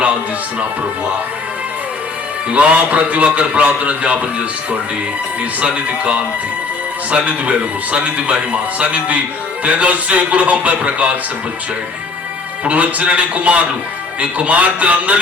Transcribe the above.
ప్రార్థిస్తున్నా ప్రభువా. ఇగో ప్రతి ఒక్కరి ప్రార్థన జ్ఞాపం చేసుకోండి. నీ సన్నిధి కాంతి, సన్నిధి వెలుగు, సన్నిధి మహిమ, సన్నిధి తేజస్సు ఈ గృహంపై ప్రకాశింపచేయండి. ఇప్పుడు వచ్చిన నీ కుమారులు, నీ కుమార్తెలందరినీ.